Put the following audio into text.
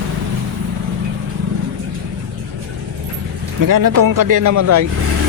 Magkano itong kadena mo, tay?